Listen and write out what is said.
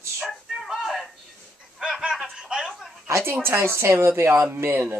That's too much. I think times 10 will be our minimum.